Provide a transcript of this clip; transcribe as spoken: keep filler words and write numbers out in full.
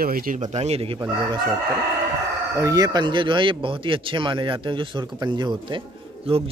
वही चीज़ बताएंगे। देखिए पंजों का शौक करें। और ये पंजे जो है ये बहुत ही अच्छे माने जाते हैं, जो सुर्ख पंजे होते हैं। लोग।